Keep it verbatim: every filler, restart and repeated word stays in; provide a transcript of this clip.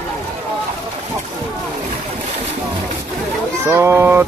So.